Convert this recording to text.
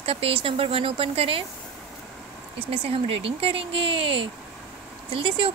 का page number 1 open करें। इसमें से हम रीडिंग करेंगे। जल्दी से।